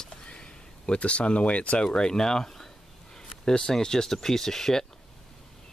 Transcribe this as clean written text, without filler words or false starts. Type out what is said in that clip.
With the sun the way it's out right now. This thing is just a piece of shit.